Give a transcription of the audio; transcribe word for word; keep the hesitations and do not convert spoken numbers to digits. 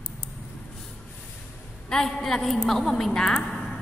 Đây, đây là cái hình mẫu mà mình đã.